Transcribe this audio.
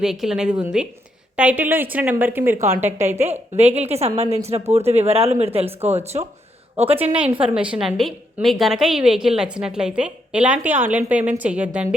Vehicle అనేది ఉంది. టైటిల్లో ఇచ్చిన నెంబర్కి మీరు కాంటాక్ట్ అయితే వెహికల్కి సంబంధించిన పూర్తి వివరాలు మీరు తెలుసుకోవచ్చు. ఒక చిన్న ఇన్ఫర్మేషన్ అండి, మీకు గనక ఈ వెహికల్ నచ్చినట్లయితే ఎలాంటి ఆన్లైన్ పేమెంట్ చేయొద్దండి.